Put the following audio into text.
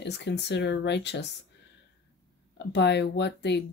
Is considered righteous by what they